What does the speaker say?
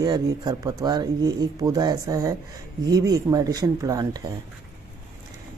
और ये खरपतवार, ये एक पौधा ऐसा है, ये भी एक मेडिसिन प्लांट है।